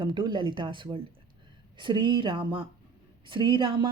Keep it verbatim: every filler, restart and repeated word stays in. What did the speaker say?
Welcome to Lalitha's World. Srirama Srirama.